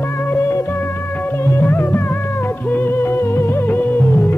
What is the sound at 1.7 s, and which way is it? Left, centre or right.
Music, left.